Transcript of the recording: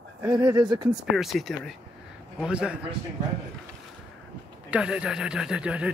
And it is a conspiracy theory. What was that? Resting rabbit. Da da da da da da da.